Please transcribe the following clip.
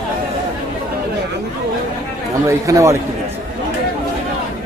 আমরা এখানেও আরেকটি দেখছি।